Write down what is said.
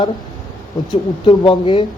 হচ্ছে উত্তরবঙ্গে।